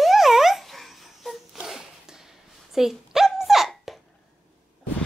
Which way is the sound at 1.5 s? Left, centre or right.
Centre.